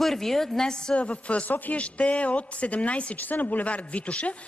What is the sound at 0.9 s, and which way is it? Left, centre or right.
A woman's voice, left.